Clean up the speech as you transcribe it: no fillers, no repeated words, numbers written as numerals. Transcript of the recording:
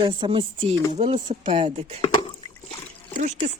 Самостійний велосипедик. Трошки.